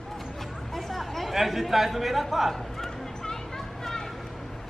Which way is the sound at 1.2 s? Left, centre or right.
Centre.